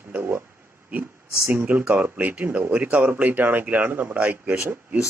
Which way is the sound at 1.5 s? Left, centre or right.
Right.